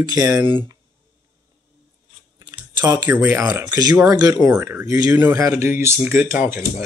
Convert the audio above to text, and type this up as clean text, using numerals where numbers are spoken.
Can talk your way out of, because you are a good orator. You do know how to do you some good talking, but.